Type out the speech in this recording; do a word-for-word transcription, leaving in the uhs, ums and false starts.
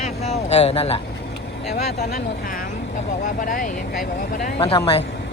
เข้า เออ นั่นแหละ แต่ว่าตอนนั้นหนูถามก็บอกว่าบ่ได้ยังไงบอกว่าบ่ได้ มันทำไม